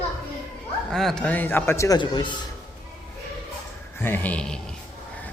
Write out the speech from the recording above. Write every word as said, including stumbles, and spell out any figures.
아, 도현이 아빠 찍어주고 있어.